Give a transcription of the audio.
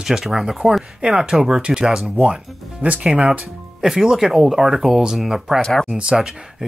just around the corner in October of 2001. This came out, if you look at old articles in the press and such,